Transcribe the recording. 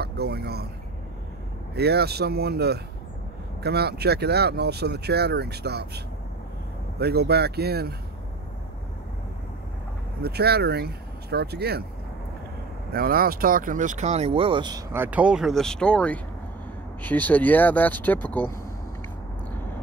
Going on. He asked someone to come out and check it out, and all of a sudden the chattering stops. They go back in, and the chattering starts again. Now, when I was talking to Miss Connie Willis, and I told her this story, she said, yeah, that's typical.